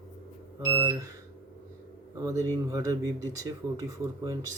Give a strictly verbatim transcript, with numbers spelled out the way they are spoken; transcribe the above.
আর আমাদের inverter beep দিচ্ছে forty four point.